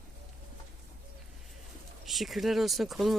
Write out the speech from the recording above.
Şükürler olsun, kolum.